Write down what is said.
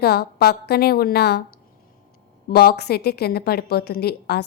పక్కనే ఉన్న బాక్స్ అయితే కింద పడిపోతుంది. ఆ.